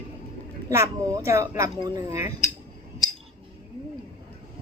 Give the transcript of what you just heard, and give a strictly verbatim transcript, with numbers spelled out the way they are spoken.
ลาบหมูเจ้า ลาบหมูเหนือ